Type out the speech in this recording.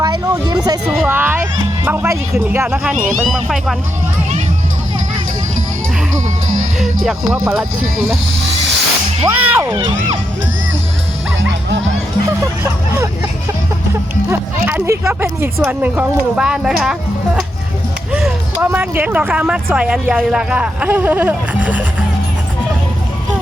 ยลูกยิ้มสวยๆบังไฟจะขึ้นอีกแล้วนะคะนี่เบิ่งบังไฟก่อน อยากหัวปลาชิงนะ ว้าว อันนี้ก็เป็นอีกส่วนหนึ่งของหมู่บ้านนะคะ บ่มักเลี้ยงดอกค่ะมักสอยอันเดียวอยู่ละค่ะ